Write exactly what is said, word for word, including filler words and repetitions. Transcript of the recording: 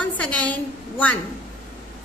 Once again, one.